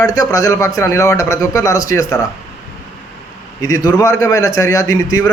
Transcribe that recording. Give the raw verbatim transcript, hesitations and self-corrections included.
ప్రజల పక్షాన నిలబడ్డ ప్రతి ఒక్కరిని అరెస్ట్ చేస్తారా? ఇది దుర్మార్గమైన చర్య. దీన్ని తీవ్ర.